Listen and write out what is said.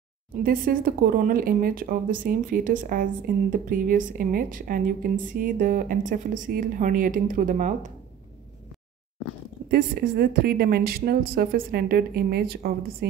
This is the coronal image of the same fetus as in the previous image, and you can see the encephalocele herniating through the mouth. This is the three-dimensional surface rendered image of the same